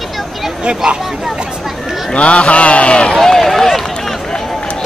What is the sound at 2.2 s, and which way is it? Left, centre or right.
Speech, left.